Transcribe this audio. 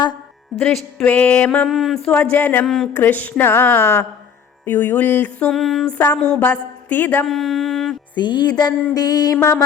ദൃഷ്ട്വേമം സ്വജനം കൃഷ്ണ യുയുത്സും സമുപസ്ഥിതം. സീദന്തി മമ.